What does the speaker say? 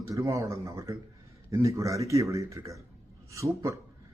திருமாவளவன் அவர்கள் இன்னைக்கு ஒரு அறிக்கையை வெளியிட்டிருக்காரு. சூப்பர்.